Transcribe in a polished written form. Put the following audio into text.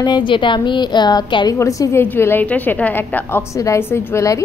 যেটা আমি ক্যারি করেছি যে জুয়েলারিটা, সেটা একটা অক্সিডাইজের জুয়েলারি।